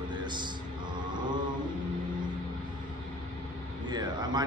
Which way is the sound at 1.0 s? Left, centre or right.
Centre.